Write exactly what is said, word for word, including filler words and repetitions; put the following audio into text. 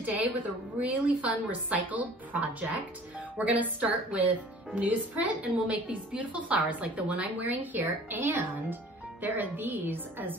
Today with a really fun recycled project. We're gonna start with newsprint and we'll make these beautiful flowers like the one I'm wearing here, and there are these as